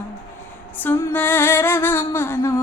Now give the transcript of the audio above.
സുന്ദരനാം.